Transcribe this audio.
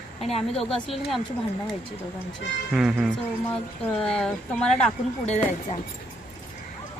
आणि आम्ही दोघं असलो की आमची भांडणं व्हायची दोघांची. हम्म, हम्म. सो मग तो मला टाकून पुढे जायचा.